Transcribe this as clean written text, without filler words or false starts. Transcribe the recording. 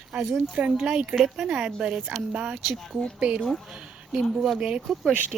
अजून फ्रंटला इकडे पण आहेत बरेच आंबा, चिक्कू, पेरू, लिंबू वगैरे खूप गोष्टी.